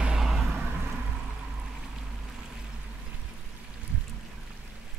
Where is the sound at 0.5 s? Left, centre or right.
Right.